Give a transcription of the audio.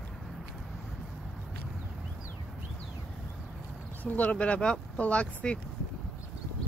Just a little bit about Biloxi.